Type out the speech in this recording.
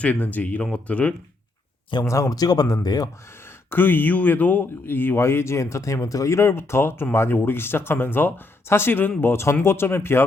했는지 이런 것들을 영상으로 찍어봤는데요. 그 이후에도 이 YG 엔터테인먼트가 1월부터 좀 많이 오르기 시작하면서 사실은 뭐 전고점에 비하면